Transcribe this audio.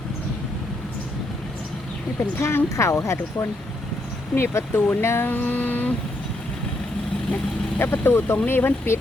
นี่เป็นทางเข่าค่ะทุกคน นี่ประตูหนึ่ง นะแต่ประตูตรงนี้มันปิด